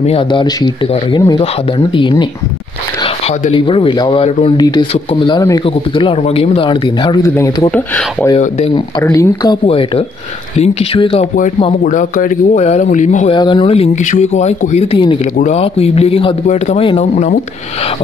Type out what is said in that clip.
මේ අදාළ ෂීට් එක අරගෙන මේක හදන්න තියෙන්නේ. හදලා ඉවර වෙලා ඔයාලට ඕන ඩීටේල්ස් ඔක්කොම දාලා මේක කොපි කරලා අර වගේම දාන්න තියෙන්නේ. හරිද? දැන් එතකොට ඔය දැන් අර ලින්ක් ආපු අයට, ලින්ක් ඉෂුව එක ආපු අයට මම ගොඩාක් අයට කිව්වා ඔයාලා මුලින්ම හොයාගන්න ඕන ලින්ක් ඉෂුව එක ඔයාගේ කොහෙද තියෙන්නේ කියලා. ගොඩාක් Weebly එකෙන් හදපු අයට තමයි. නමුත්.